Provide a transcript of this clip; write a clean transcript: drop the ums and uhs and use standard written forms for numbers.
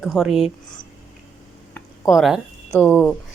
ঘরে করার। তো।